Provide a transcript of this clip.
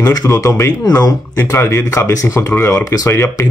Não estudou tão bem, não entraria de cabeça em controle agora, porque só iria perder.